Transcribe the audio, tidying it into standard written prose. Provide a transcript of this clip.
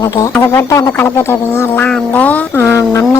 இருக்கு. அதை போட்டு வந்து குழப்பிட்டு இருக்கீங்க. எல்லாம் வந்து நன்மை.